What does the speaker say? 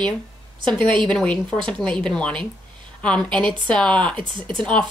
You, something that you've been waiting for, something that you've been wanting. And it's an offer.